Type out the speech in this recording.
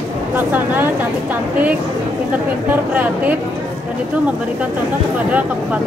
Laksana cantik-cantik, pinter-pinter, kreatif, dan itu memberikan contoh kepada kabupaten.